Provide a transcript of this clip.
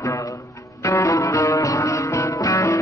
(no speech)